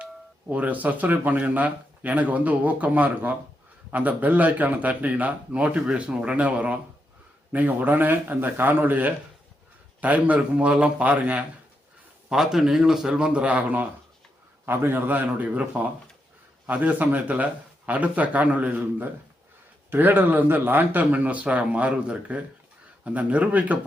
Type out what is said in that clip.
ஒரு சப்ஸ்கிரைப் பண்ணிங்கன்னா எனக்கு வந்து ஊக்கமாக இருக்கும். அந்த பெல் ஐக்கானை தட்டினீங்கன்னா நோட்டிஃபிகேஷன் உடனே வரும். நீங்கள் உடனே அந்த காணொலியை டைம் இருக்கும்போதெல்லாம் பாருங்கள். பார்த்து நீங்களும் செல்வந்தர் ஆகணும் அப்படிங்கிறது தான் என்னுடைய விருப்பம். அதே சமயத்தில் அடுத்த காணொலியிலிருந்து ட்ரேடர்லேருந்து லாங் டேர்ம் இன்வெஸ்டராக மாறுவதற்கு அந்த நிரூபிக்க.